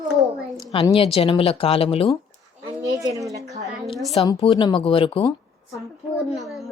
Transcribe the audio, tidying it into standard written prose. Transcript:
అన్యజనముల కాలములు అన్యజనముల కాలములు సంపూర్ణమగు వరకు. సంపూర్ణ.